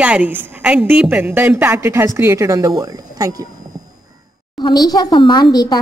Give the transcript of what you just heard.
Carries and deepen the impact it has created on the world. Thank you. हमेशा सम्मान देता।